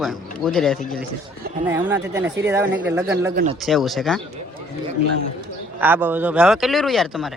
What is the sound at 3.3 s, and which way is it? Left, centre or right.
Speech, right.